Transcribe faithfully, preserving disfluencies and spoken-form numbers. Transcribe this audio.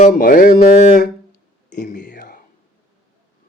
Мене ім'я.